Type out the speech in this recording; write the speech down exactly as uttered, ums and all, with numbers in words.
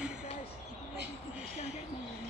Guys, ready to stand.